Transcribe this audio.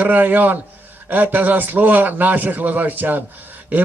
Район. Это заслуга наших лозовчан.